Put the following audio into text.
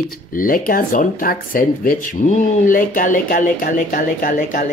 Lecker Sonntagssandwich. Lecker, lecker, lecker, lecker, lecker, lecker.